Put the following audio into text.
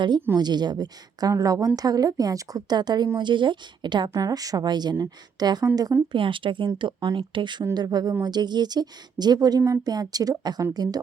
মজে যাবে, কারণ লবণ থাকলে পেঁয়াজ খুব তাড়াতাড়ি মজে যায়, এটা আপনারা সবাই জানেন। তো এখন দেখুন পেঁয়াজটা কিন্তু অনেকটাই সুন্দরভাবে মজে গিয়েছে। যে পরিমাণ পেঁয়াজ ছিল এখন কিন্তু